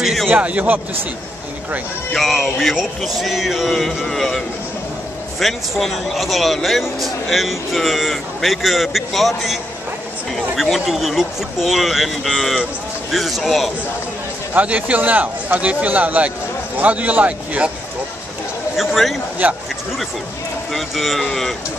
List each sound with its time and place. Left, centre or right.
0.0 s a sound: centre
0.3 s a man's voice: right
2.1 s speech: centre
5.4 s speech: centre
14.5 s a man's voice: right
18.8 s speech: centre
19.4 s a man's voice: right
20.7 s speech: centre